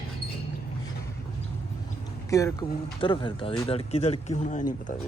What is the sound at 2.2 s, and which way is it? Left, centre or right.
Speech, centre.